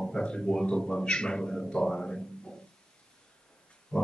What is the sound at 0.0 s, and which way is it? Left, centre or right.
Speech, centre.